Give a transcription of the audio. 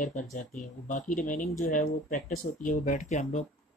कर जाते हैं। वो बाकी रिमेनिंग जो है वो प्रैक्टिस होती है, वो बैठ के हम लोग।